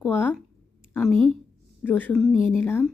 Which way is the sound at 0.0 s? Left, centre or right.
Centre.